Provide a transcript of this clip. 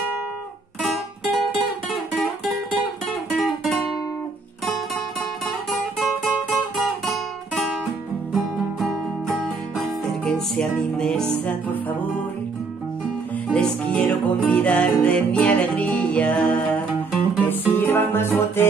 Acérquense a mi mesa, por favor. Les quiero convidar de mi alegría. Que sirvan más botellas.